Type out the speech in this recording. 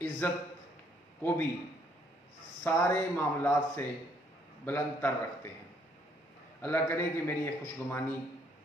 इज़्ज़त को भी सारे मामलात से बुलंद तर रखते हैं। अल्लाह करे कि मेरी ये खुशगुमानी।